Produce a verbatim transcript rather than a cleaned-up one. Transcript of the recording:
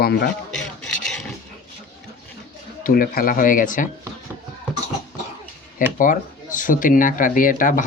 আমরা তুলে ফেলা হয়ে গেছে। এরপর সুতির ন্যাকড়া দিয়ে এটা।